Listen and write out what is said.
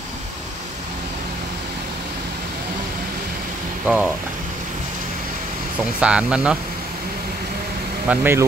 ก็ สงสารมันเนาะ มันไม่รู้